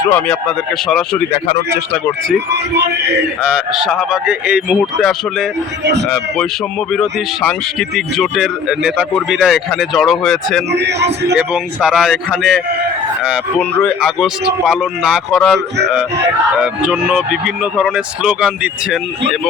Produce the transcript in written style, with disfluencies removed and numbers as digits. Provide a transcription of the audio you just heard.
আমি আপনাদেরকে সরাসরি দেখানোর চেষ্টা করছি। শাহবাগে এই মুহূর্তে আসলে বৈষম্য বিরোধী সাংস্কৃতিক জোটের নেতাকর্মীরা এখানে জড়ো হয়েছেন এবং তারা এখানে 15ই আগস্ট পালন না করার জন্য বিভিন্ন ধরনের স্লোগান দিচ্ছেন এবং।